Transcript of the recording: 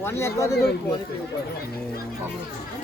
પાણી લેતા.